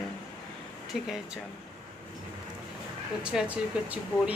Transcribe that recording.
ঠিক আছে, চলো। উচ্ছে পাচুরি করছি, বড়ি।